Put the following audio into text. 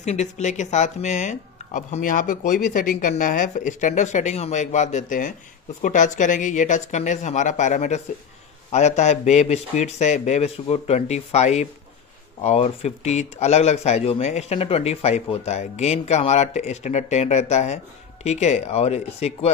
Display के साथ में है। अब हम यहाँ पे कोई भी सेटिंग करना है, स्टैंडर्ड सेटिंग हम एक बार देते हैं, उसको टच करेंगे। ये टच करने से हमारा पैरामीटर्स आ जाता है। वेव स्पीड से वेव स्पीड को 25 और 50 अलग अलग साइजों में, स्टैंडर्ड 25 होता है। गेन का हमारा स्टैंडर्ड 10 रहता है, ठीक है। और